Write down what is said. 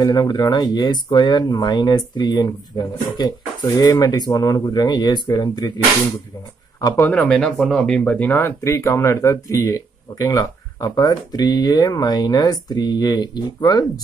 என்ன கொடுத்துருக்காங்கன்னா ஏ square minus 3ஏன்னு கொடுத்துருக்காங்க. Okay, so A matrix 1 1 கொடுத்துருக்காங்க, ஏ ஸ்கொயர் வந்து 3 3 3ன்னு கொடுத்துருக்காங்க. அப்போ வந்து நம்ம என்ன பண்ணோம் அப்படின்னு பார்த்தீங்கன்னா 3 காமனாக எடுத்தால் 3a. ஓகேங்களா? அப்போ 3a minus 3a equal.